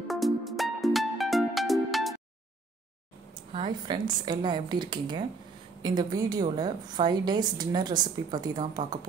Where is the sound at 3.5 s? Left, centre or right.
Centre.